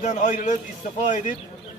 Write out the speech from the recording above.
Ayrılıp istifa edip.